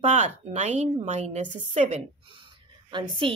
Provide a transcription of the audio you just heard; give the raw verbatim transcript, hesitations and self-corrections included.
Bar nine minus seven. And see.